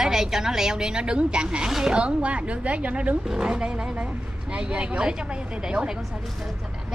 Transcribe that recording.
Đây cho nó leo đi, nó đứng chàng hãng thấy ớn quá, đưa ghế cho nó đứng. Đây đây đây đây. Này về Vũ. Để trong đây thì để con sợ đi sợ.